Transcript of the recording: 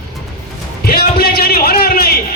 हे आपल्याच्यानी होणार नाही.